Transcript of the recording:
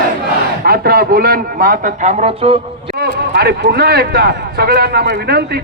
अतरा बोलन म आता थांबरो छू। आणि पुन्हा एकदा सगळ्यांना म विनंती।